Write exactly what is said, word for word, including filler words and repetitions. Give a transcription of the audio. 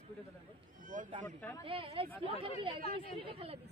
বল টানবি। হ্যাঁ, স্লো খেলবি, একদম স্পিডে খেলাবি।